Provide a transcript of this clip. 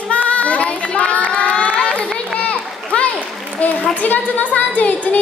お願いします。続いて、はい、8月の31日。